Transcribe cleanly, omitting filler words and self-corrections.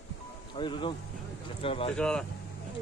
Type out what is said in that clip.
Ayo duduk.